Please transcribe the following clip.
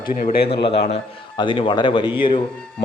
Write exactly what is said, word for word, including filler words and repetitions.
അർജുൻ എവിടെ എന്നുള്ളതാണ് അതിന് വളരെ വലിയൊരു.